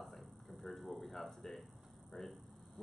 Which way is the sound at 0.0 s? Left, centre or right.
Centre.